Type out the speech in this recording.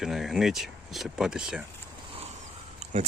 Починає гнить, осипатися.